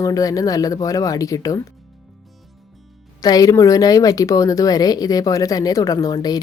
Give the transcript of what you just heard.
കൊണ്ട് തന്നെ നല്ലതുപോലെ വാടിക്കിട്ടും. തൈര് മുഴുവനായും വറ്റിപ്പോകുന്നത് വരെ ഇതേപോലെ തന്നെ തുടർന്നുകൊണ്ടേയിരിക്കും.